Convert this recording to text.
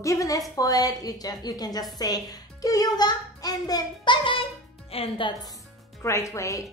Forgiveness for it, you can just say do yoga and then bye bye, and that's great way.